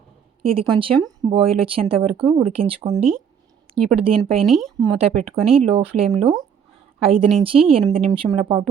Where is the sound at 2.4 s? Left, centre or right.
Right.